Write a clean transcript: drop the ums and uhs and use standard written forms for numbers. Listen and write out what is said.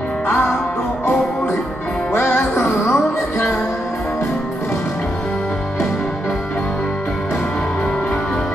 I'm the only where the lonely kind.